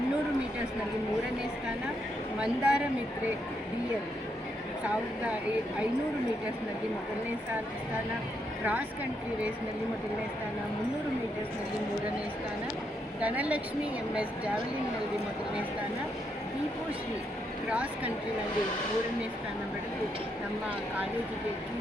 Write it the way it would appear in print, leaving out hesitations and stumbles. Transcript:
300 ಮೀಟರ್ಸ್ನಲ್ಲಿ ಮೂರನೇ ಸ್ಥಾನ. ಮಂದಾರ ಮಿತ್ರೆ BL 1500 ಮೀಟರ್ಸ್ನಲ್ಲಿ ಮೊದಲನೇ ಸ್ಥಾನ, ಕ್ರಾಸ್ ಕಂಟ್ರಿ ರೇಸ್ನಲ್ಲಿ ಮೊದಲನೇ ಸ್ಥಾನ, 300 ಮೀಟರ್ಸ್ನಲ್ಲಿ ಮೂರನೇ ಸ್ಥಾನ. ಧನಲಕ್ಷ್ಮಿ MS ಜಾವೆಲಿನ್ನಲ್ಲಿ ಮೊದಲನೇ ಸ್ಥಾನ. ದೀಪುಶ್ರೀ ಕ್ರಾಸ್ ಕಂಟ್ರಿನಲ್ಲಿ ಮೂರನೇ ಸ್ಥಾನ ಪಡೆದು ನಮ್ಮ ಕಾಲೇಜಿಗೆ.